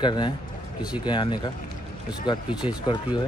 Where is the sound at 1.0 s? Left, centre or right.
Centre.